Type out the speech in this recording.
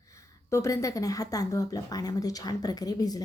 तोपर्यंत का नाही हा तांदूळ आपल्या पाण्यामध्ये छान प्रकारे भिजला.